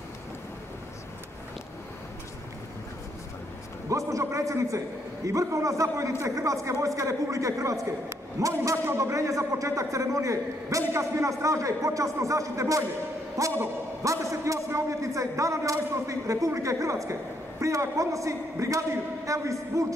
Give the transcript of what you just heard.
Gospođo predsjednice i vrhovna zapovjednice Hrvatske vojske Republike Hrvatske, molim vaše odobrenje za početak ceremonije Velika smjena straže počasno zaštitne bojne povodom 28. obljetnice Dana neovisnosti Republike Hrvatske. Prijevak podnosi brigadir Elvis Burčić.